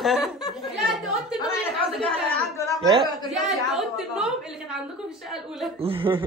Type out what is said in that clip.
دي قد أوضة النوم اللي كانت عندكم. إيه؟ دي قد أوضة النوم اللي كانت عندكم في الشقة الأولى.